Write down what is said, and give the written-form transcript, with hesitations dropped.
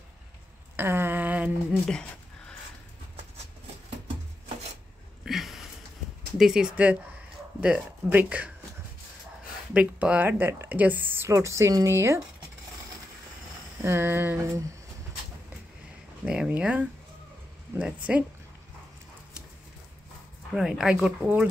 And this is the brick part that just slots in here, and there we are. That's it. Right, I got all